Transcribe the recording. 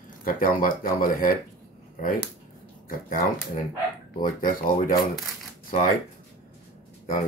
Cut down by the head, right? Cut down and then go like this all the way down the side, down.